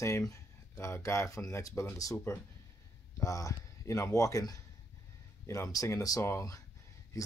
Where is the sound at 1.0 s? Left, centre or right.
Left.